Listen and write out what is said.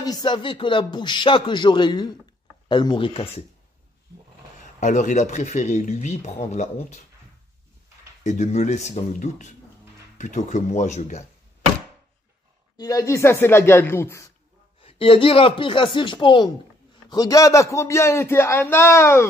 Il savait que la boucha que j'aurais eue, elle m'aurait cassé. Alors il a préféré lui prendre la honte et de me laisser dans le doute plutôt que moi je gagne. Il a dit ça c'est la gadlout. Il a dit Rav Pinchas Hirschsprung, regarde à combien il était anav.